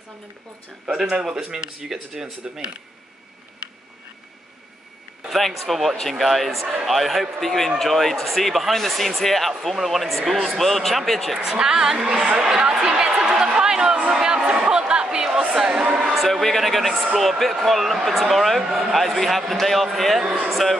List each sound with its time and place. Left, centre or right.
0.9 s speech: centre
5.3 s speech: centre
11.3 s speech: centre
12.4 s a sound: centre
16.2 s speech: centre